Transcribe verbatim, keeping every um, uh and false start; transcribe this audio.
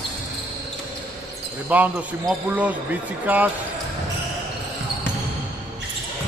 Rebound ο Σιμόπουλος, Μπίτσικας.